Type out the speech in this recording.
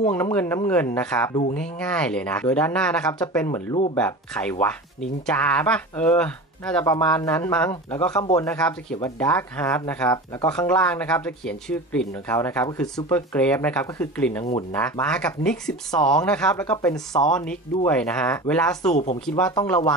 ม่วงน้ำเงินน้ำเงินนะครับดูง่ายๆเลยนะโดยด้านหน้านะครับจะเป็นเหมือนรูปแบบไข่วะนินจาป่ะ น่าจะประมาณนั้นมั้งแล้วก็ข้างบนนะครับจะเขียนว่า Dark Heart นะครับแล้วก็ข้างล่างนะครับจะเขียนชื่อกลิ่นของเขานะครับก็คือ Super Grape นะครับก็คือกลิ่นองุ่นนะมากับนิก12นะครับแล้วก็เป็นซอนิกด้วยนะฮะเวลาสูบผมคิดว่าต้องระวัง